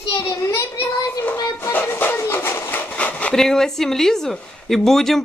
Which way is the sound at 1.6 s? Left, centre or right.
Left.